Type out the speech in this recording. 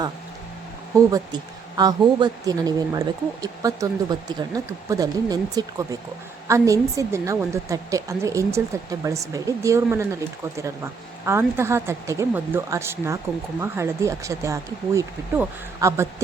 ಹೂಬತ್ತಿ, ಆ ಹೂಬತ್ತಿನ ನೀವೇನು ಮಾಡಬೇಕು, 21 ಬತ್ತಿಗಳನ್ನ ತುಪ್ಪದಲ್ಲಿ ನೆನೆಸಿಟ್ಕೋಬೇಕು. ಆ ನೆನೆಸಿದ್ದನ್ನು ಒಂದು ತಟ್ಟೆ, ಅಂದರೆ ಎಂಜಲ್ ತಟ್ಟೆ ಬಳಸಬೇಡಿ, ದೇವ್ರ ಮನೆಯಲ್ಲಿ ಇಟ್ಕೋತಿರಲ್ವ ಅಂತಹ ತಟ್ಟೆಗೆ ಮೊದಲು ಅರಿಶಿನ, ಕುಂಕುಮ, ಹಳದಿ, ಅಕ್ಷತೆ ಹಾಕಿ ಹೂ ಇಟ್ಬಿಟ್ಟು ಆ ಬತ್ತಿ.